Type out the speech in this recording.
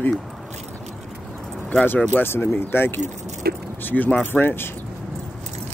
You guys are a blessing to me. Thank you. Excuse my French.